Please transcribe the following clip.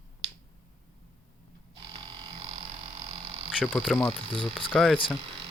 Якщо потримати, то запускається.